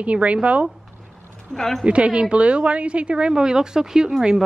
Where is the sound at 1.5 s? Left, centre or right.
Centre.